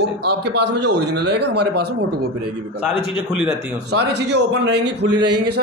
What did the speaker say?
आपके पास में जो ओरिजिनल रहेगा, हमारे पास में फोटोकॉपी रहेगी। सारी चीजें खुली रहती हैं, सारी चीजें ओपन रहेंगी, खुली रहेंगी सर।